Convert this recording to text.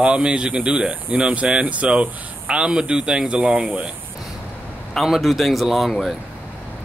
All means you can do that. You know what I'm saying? So I'm gonna do things the long way. I'm gonna do things the long way.